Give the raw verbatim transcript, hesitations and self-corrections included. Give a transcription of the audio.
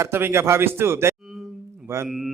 కర్తవ్యంగా భావిస్తూ.